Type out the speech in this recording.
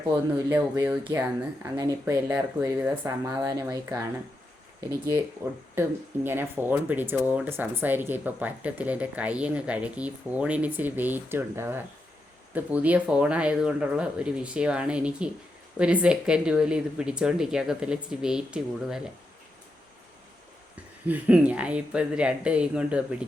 കുഴപ്പമൊന്നുമില്ല, ഉപയോഗിക്കാമെന്ന്. അങ്ങനെ ഇപ്പോൾ എല്ലാവർക്കും ഒരുവിധം സമാധാനമായി കാണും. എനിക്ക് ഒട്ടും ഇങ്ങനെ ഫോൺ പിടിച്ചുകൊണ്ട് സംസാരിക്കാൻ ഇപ്പോൾ പറ്റത്തില്ല. എന്റെ കൈയങ്ങ് കഴക്കി. ഈ ഫോണിന് ഇച്ചിരി വെയിറ്റ് ഉണ്ട്. അതാ ഇത് പുതിയ ഫോണായതുകൊണ്ടുള്ള ഒരു വിഷയമാണ്. എനിക്ക് ഒരു സെക്കൻഡ് പോലും ഇത് പിടിച്ചുകൊണ്ടിരിക്കാക്കത്തില്ല, ഇച്ചിരി വെയിറ്റ് കൂടുതലാണ്. ഞാൻ ഇപ്പോൾ ഇത് രണ്ട് കൈ കൊണ്ട് പിടിക്കും.